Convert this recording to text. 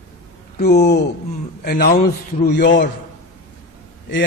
To announce through your